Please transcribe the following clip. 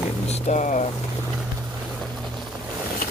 Getting stuck.